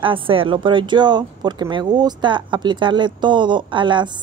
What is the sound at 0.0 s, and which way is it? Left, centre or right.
A woman's voice, right.